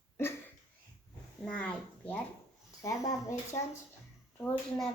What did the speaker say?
Najpierw trzeba wyciąć różne.